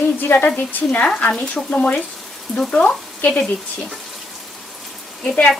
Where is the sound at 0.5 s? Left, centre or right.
Left.